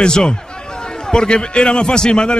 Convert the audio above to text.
Pensó. Porque era más fácil mandar.